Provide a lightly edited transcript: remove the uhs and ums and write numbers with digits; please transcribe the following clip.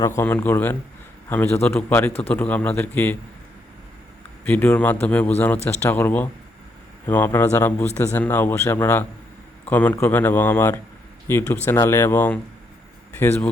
Comment করবেন। আমি যতটুকু পারি ততটুকু আপনাদেরকে ভিডিওর মাধ্যমে বোঝানোর চেষ্টা করব এবং আপনারা যারা বুঝতেছেন না অবশ্যই আপনারা কমেন্ট করবেন এবং আমার ইউটিউব চ্যানেলে এবং ফেসবুক।